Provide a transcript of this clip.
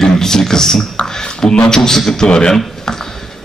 Gürültüsünü kıssın. Bundan çok sıkıntı var yani.